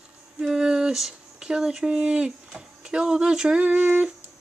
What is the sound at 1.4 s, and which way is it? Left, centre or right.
Speech, centre.